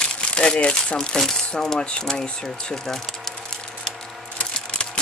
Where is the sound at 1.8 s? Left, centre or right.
Left.